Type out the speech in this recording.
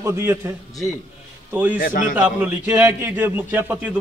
को दिए थे जी। तो इसमें तो आप लोग लिखे हैं कि जो मुखिया पति।